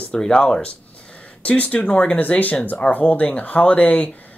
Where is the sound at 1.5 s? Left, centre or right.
Left.